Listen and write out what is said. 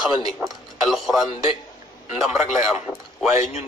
Xamal ni alxuraan de ndam rek lay am, waaye ñun.